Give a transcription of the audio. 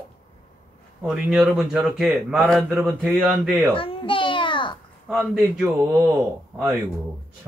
어린이 여러분, 저렇게 말 안 들으면 돼요, 안 돼요? 안 돼요. 안 되죠. 아이고. 참.